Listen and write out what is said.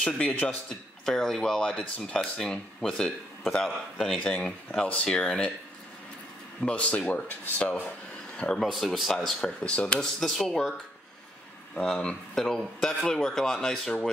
Should be adjusted fairly well. I did some testing with it without anything else here, and it mostly worked. So, or mostly was sized correctly. So this will work. It'll definitely work a lot nicer.